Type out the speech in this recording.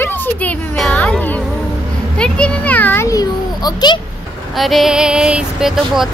थोड़ी सी देर में मैं आ रही हूँ, थोड़ी देर में मैं आ रही हूँ। ओके। अरे इस पे तो बहुत।